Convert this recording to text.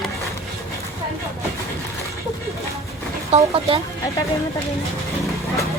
Tawa ka dyan. Ay, tabi mo, tabi mo.